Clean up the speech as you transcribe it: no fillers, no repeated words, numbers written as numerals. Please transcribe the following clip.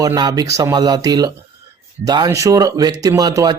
नाभिक समाजातील दानशूर व्यक्तिमत्वाचे.